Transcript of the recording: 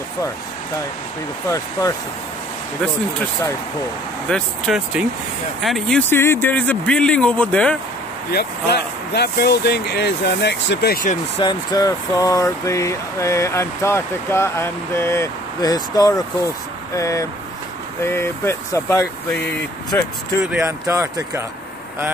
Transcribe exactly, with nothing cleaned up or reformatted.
The first, to be the first person to That's go to the South Pole. That's interesting. Yeah. And you see there is a building over there. Yep, that, that building is an exhibition centre for the uh, Antarctica and uh, the historical um, uh, bits about the trips to the Antarctica.